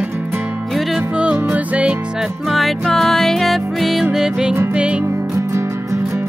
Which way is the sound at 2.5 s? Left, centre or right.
Centre.